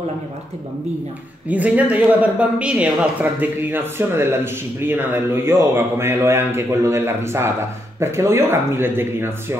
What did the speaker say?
La mia parte bambina. L'insegnante yoga per bambini è un'altra declinazione della disciplina dello yoga, come lo è anche quello della risata, perché lo yoga ha mille declinazioni.